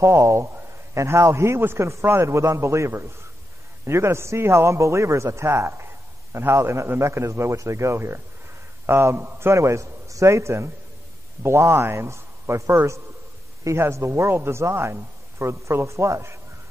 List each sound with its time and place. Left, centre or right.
0.0 s a man's voice: right